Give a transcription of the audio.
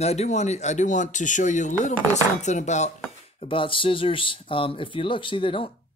Now I do want to show you a little bit something about scissors. If you look, see, they don't.